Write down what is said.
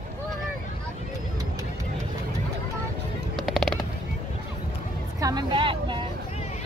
It's coming back, Matt.